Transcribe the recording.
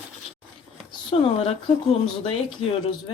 Son olarak kakaomuzu da ekliyoruz ve